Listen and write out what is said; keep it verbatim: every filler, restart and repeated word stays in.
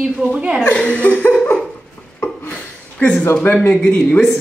Schifo, ma che era quello? Questi sono vermi e grilli, questi.